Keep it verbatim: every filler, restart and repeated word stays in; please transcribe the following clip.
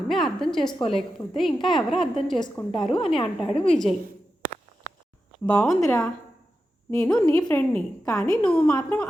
అర్థం చేసుకోలేకపోతే ఇంకా ఎవరు అర్థం చేసుకుంటారు అని అంటాడు విజయ్. బాగుందిరా, నేను నీ ఫ్రెండ్ని, కానీ నువ్వు మాత్రం.